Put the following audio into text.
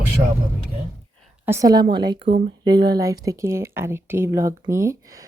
অস্বাভাবিক, হ্যাঁ। আসসালামু আলাইকুম। রেগুলার লাইফ থেকে আরেকটি ব্লগ নিয়ে।